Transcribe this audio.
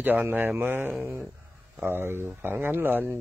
Cho anh em á phản ánh lên.